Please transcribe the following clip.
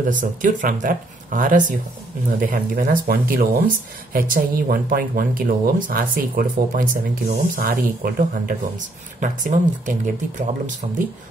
The circuit. From that RS they have given us 1 kilo ohms, HIE 1.1 kilo ohms, RC equal to 4.7 kilo ohms, RE equal to 100 ohms. Maximum you can get the problems from the